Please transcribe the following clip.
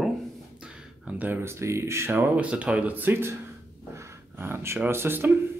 And there is the shower with the toilet seat and shower system.